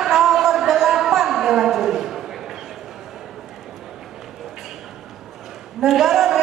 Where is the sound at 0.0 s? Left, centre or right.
Centre.